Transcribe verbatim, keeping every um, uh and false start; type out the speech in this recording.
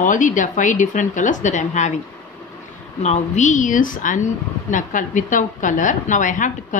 All the five different colors that I am having. Now V is un without color. Now I have to color.